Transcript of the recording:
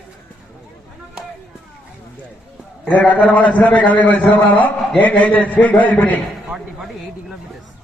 இதற்கு அடுத்தமாக சிறப்பை கலைஞர்கள் சிதம்பரம் ஏ கைதேஸ்பி கோயில்பட்டி. 40 40 80 kilometers.